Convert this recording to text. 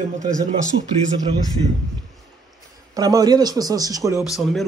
Eu vou trazendo uma surpresa para você. Para a maioria das pessoas que escolheu a opção número